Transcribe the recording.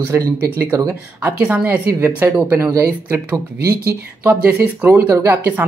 दूसरे लिंक पे क्लिक करोगे, आपके सामने ऐसी वेबसाइट ओपन हो जाएगी script hook we की। तो आप जैसे स्क्रॉल करोगे आपके सामने।